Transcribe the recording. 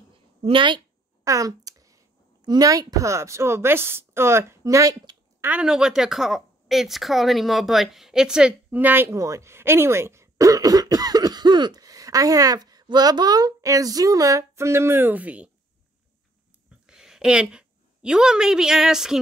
Night pups, or rest, or night, I don't know what they're called, it's called anymore, but it's a night one. Anyway, I have Rubble and Zuma from the movie. And you are maybe asking